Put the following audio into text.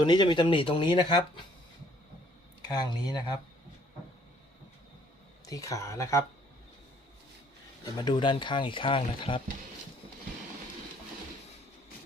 ตัวนี้จะมีตำหนิตรงนี้นะครับ ข้างนี้นะครับ ที่ขานะครับ เดี๋ยวมาดูด้านข้างอีกข้างนะครับ